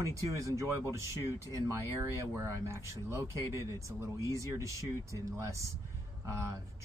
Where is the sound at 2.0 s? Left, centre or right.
Right.